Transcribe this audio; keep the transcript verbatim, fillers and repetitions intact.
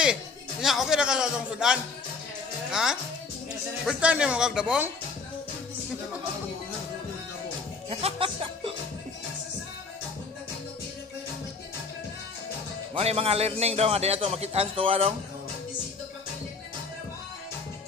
Nya, okay ra ka sa atong sudan? Ha? First time nimo kag dabong? Mo ni mga learning dong, adi ato makitaan sa tuwa dong.